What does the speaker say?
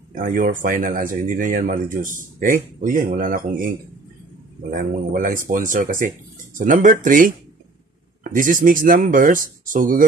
your final answer. Hindi na yan ma-reduce. Okay? O yan, wala na akong ink. Walang sponsor kasi. So, number 3, this is mixed numbers. So, gagawin